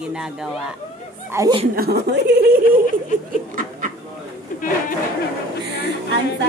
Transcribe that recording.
Ginagawa. Ayan o. Ang